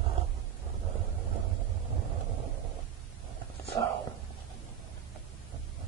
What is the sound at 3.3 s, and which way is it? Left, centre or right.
Whispering, right.